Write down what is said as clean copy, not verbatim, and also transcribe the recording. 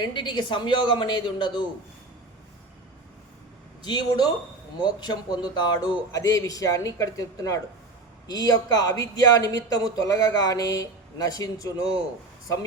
రెండిటికి సంయోగం అనేది ఉండదు. జీవుడు మోక్షం పొందుతాడు. అదే విషయాన్ని ఇక్కడ చెప్తున్నాడు. ఈ యొక్క అవిద్యా నిమిత్తము తొలగగానే నశించును.